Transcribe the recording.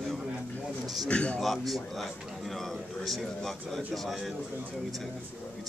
Just blocks a lot. You know, the receivers block a lot this year. And we